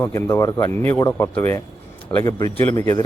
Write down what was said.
కింద వరకు అన్నీ కూడా కొత్తవే. అలాగే బ్రిడ్జిలు మీకు ఎదురు.